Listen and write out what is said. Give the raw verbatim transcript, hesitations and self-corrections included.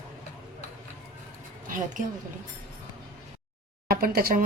हळद घ्या थोडी. आपण त्याच्यामध्ये.